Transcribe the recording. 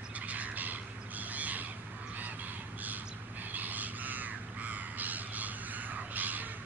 (no speech)